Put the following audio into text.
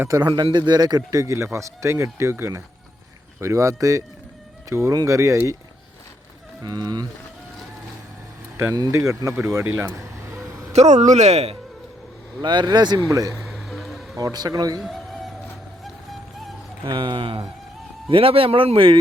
Tent ഇതുവരെ കെട്ടി വെക്കില്ല, ഫസ്റ്റ് ടൈം കെട്ടി വെക്കുകയാണ്. ഒരു ഭാഗത്ത് ചോറും കറിയായി. ടെന്റ് കെട്ടുന്ന പരിപാടിയിലാണ്. ഇത്ര ഉള്ളൂല്ലേ, വളരെ സിമ്പിള്. ഓട്ടോറിക്ഷ നോക്കി. ഇതിനപ്പം നമ്മളെ.